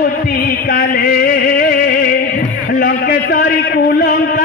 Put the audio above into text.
Kale Lankeswari କୁଲଙ୍କା।